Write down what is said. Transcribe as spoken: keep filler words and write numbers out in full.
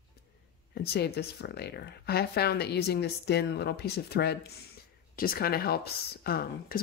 And save this for later. I have found that using this thin little piece of thread just kinda helps, um, 'cause